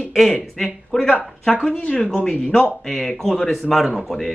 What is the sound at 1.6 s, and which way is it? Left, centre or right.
A man's voice, left.